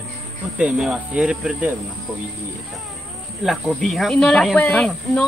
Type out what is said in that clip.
Usted me va a hacer perder una cobijita. La cobija. Y no la puede, no.